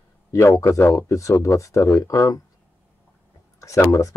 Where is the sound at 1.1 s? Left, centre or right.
Left.